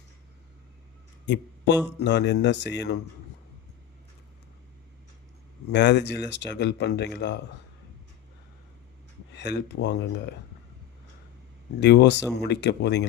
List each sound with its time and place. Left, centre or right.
1.3 s speech: left
5.7 s speech: left
9.3 s speech: left
11.8 s speech: left